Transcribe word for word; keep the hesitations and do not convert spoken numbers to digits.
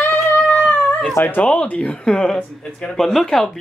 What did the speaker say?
I told you. It's, it's gonna be But look how